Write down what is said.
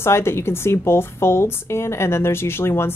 Side that you can see both folds in, and then there's usually ones